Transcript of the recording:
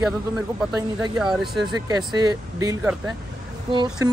गया था तो मेरे को पता ही नहीं था कि RSA से कैसे डील करते हैं। तो।